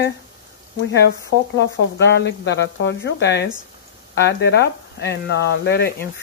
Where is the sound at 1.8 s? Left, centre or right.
Left.